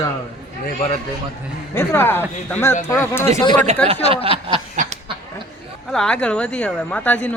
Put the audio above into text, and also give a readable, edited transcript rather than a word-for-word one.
જય ભારત, જય માતા. મિત્રો, તમે થોડો ઘણો સપોર્ટ કરશો. હાલો, આગળ વધી હવે માતાજીનો.